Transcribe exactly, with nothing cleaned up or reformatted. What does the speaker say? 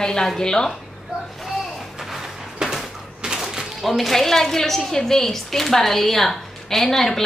Άγγελο. Ο Μιχαήλ Άγγελος είχε δει στην παραλία ένα αεροπλάνο.